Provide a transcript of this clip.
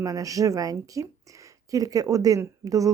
У мене живенькі, тільки один довелося.